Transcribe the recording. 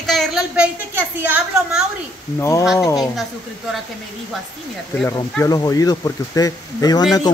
Caerle el 20 que así hablo, Mauri. No. Fíjate que hay una suscriptora que me dijo así, mira. Que le rompió los oídos porque usted, ellos andan con